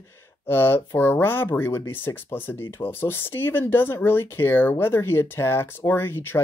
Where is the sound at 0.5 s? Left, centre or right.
Left.